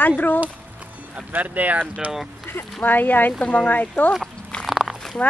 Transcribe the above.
Andrew. Happy birthday, Andrew. Mahiyain itong mga ito.